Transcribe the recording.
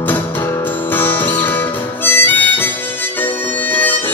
(no speech)